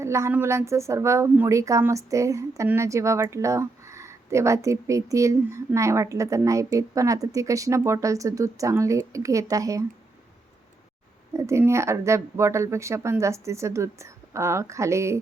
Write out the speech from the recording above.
लहान मुलांचं सर्व मुडी काम असते. त्यांना जेव्हा वाटलं तेव्हा ती पितील, नाही वाटलं तर नाही पित. पण आता ती कशी ना बॉटलचं दूध चांगली घेत आहे. तिने अर्ध्या बॉटलपेक्षा पण जास्तीचं दूध खाली.